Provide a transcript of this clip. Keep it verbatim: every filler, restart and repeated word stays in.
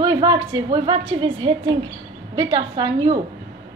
Wave Active, Wave Active is hitting better than you.